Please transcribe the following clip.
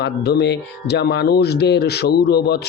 মাধ্যমে, যা মানুষদের সৌরবৎ।